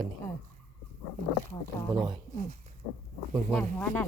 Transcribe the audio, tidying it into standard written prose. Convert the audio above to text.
เออ บ่น้อย เบิ่งหัว นั่นหัวนั่น